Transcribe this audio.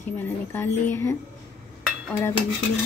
मैंने निकाल लिए हैं और अब इनके लिए।